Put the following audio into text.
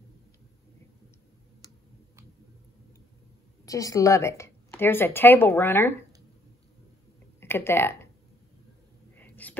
Just love it. There's a table runner. Look at that.